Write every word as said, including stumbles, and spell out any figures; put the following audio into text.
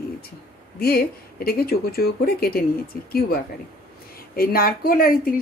দিয়েছি, দিয়ে এটাকে চৌকো চৌকো করে কেটে নিয়েছি কিউব আকারে। এই নারকোল আর এই তিল।